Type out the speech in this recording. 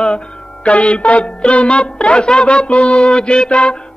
కల్పద్రుమ ప్రసవ పూజిత.